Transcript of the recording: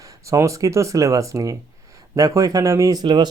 সংস্কৃত syllabus নিয়ে। দেখো, এখানে আমি সিলেবাস।